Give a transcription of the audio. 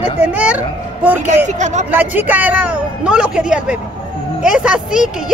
Detener porque la chica no lo quería el bebé. Es así que.